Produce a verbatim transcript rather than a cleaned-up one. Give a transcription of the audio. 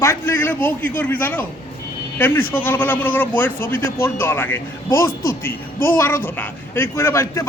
Bike গেলে বউ কি করবি জানো? এমনি সকালবেলা মনে করো বউয়ের ছবিতে পোস্ট দেওয়া লাগে, বউ স্তুতি, বউ আরাধনা, এই করে বাড়িতে।